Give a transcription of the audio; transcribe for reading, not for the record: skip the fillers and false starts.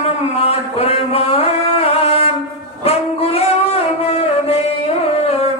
ஆட்கொள்வான் பங்குலவு கோதையோ.